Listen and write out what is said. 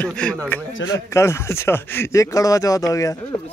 चलो। कड़वा चौथ, ये कड़वा चौथ हो गया।